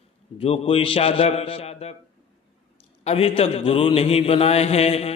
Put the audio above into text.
जो कोई साधक अभी तक गुरु नहीं बनाए हैं।